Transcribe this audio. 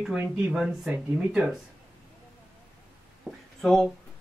21 centimeters. So